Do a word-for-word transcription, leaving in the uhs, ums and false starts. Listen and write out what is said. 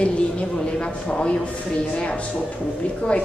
Bellini voleva poi offrire al suo pubblico. E